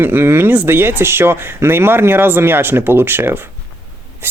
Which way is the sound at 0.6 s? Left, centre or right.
Right.